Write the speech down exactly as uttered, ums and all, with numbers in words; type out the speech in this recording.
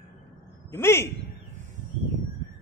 Jumi.